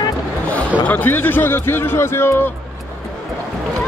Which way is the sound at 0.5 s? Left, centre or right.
Left.